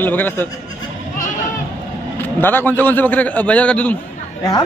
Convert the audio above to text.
बकरे असतात. दादा, कोणते कोणते बकरे बाजार करते तुम?